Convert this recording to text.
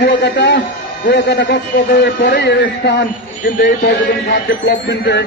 কুয়াকাটা কক্সবাজারের পরেই এর স্থান, কিন্তু এই পর্যটন খাত ডেভেলপমেন্টে।